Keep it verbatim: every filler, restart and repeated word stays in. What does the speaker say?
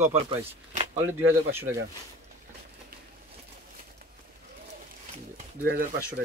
Offer price only দুই হাজার পাঁচশো টাকা, দুই হাজার পাঁচশো টাকা।